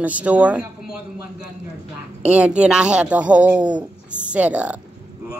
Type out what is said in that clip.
The store. And then I have the whole setup.